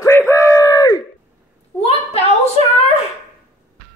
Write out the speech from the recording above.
Creepy! What, Bowser?